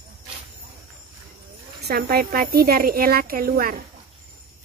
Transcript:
Sampai pati dari Ela keluar.